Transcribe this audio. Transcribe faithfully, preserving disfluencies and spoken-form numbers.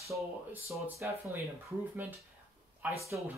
So, so it's definitely an improvement. I still would